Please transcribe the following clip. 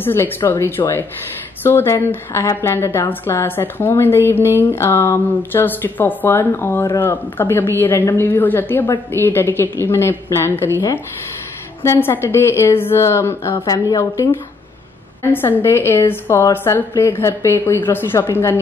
This is like strawberry joy. So then I have planned a dance class at home in the evening, just for fun, और कभी कभी ये randomly भी हो जाती है, but ये डेडिकेटली मैंने प्लान करी है। Then Saturday is family outing and Sunday is for self play. घर पे कोई ग्रोसरी शॉपिंग करनी।